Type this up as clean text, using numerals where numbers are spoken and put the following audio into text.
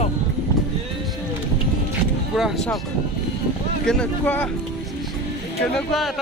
পূৰা চাওক কেনেকুৱা কেনেকুৱা এটা।